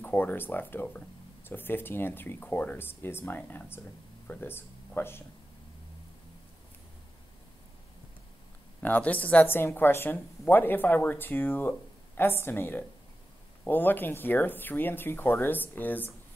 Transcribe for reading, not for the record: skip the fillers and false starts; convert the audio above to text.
Quarters left over. So 15 3/4 is my answer for this question. Now this is that same question. What if I were to estimate it? Well, looking here, 3 3/4 is